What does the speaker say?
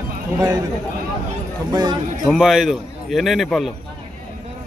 95. 95. 95. ఎన్నెన్ని పళ్ళు?